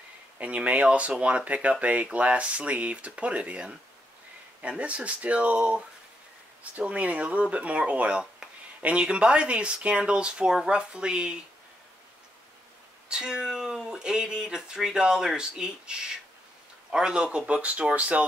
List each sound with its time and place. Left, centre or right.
0.4 s speech: right
13.1 s speech: centre